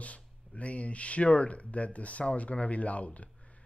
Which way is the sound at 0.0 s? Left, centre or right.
Left.